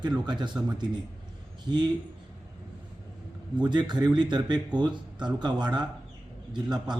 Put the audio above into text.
लोकांच्या सहमतीने ही मोजे खरिवलीतर्फे कोज, तालुका वाडा, जिल्हा.